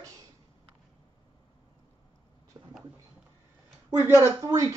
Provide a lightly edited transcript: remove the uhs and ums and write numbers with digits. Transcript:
We've got a three.